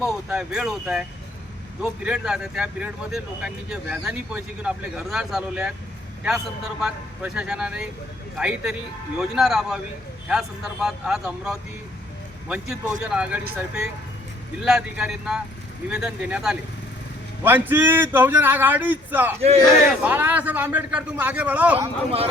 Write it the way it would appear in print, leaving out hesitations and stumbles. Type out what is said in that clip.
होत आहे, वेळ होत आहे, जो पिरियड जात आहे, त्या पिरियडमध्ये लोकांनी जे व्याजाने पैसे घेऊन आपले घरदार चालवले आहेत, त्या संदर्भात प्रशासनाने काहीतरी योजना राबवावी. ह्या संदर्भात आज अमरावती वंचित बहुजन आघाडीतर्फे जिल्हाधिकाऱ्यांना निवेदन देण्यात आले. वंचित बहुजन आघाडीचा! बाळासाहेब आंबेडकर, तुम आगे बढ़ो.